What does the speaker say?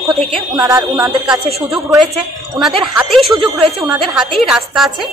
থেকে ওনাদের কাছে সুযোগ রয়েছে, ওনাদের হাতেই সুযোগ রয়েছে, ওনাদের হাতেই রাস্তা আছে।